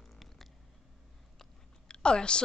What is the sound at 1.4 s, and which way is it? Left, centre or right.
Chewing, centre.